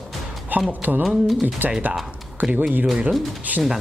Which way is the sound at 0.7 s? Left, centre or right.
Right.